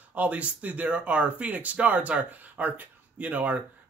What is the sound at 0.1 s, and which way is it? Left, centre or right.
Speech, right.